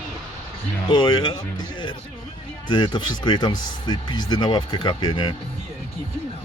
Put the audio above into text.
O ja Ty, to wszystko jej tam z tej pizdy na ławkę kapie, nie?